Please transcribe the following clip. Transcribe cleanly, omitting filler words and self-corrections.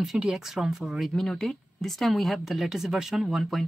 InfinityX ROM for Redmi Note 8. This time we have the latest version 1.